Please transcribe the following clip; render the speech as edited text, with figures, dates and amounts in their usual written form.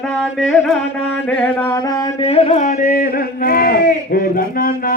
நானே நானே நானே நானே நன்னா. ஓ நன்னா.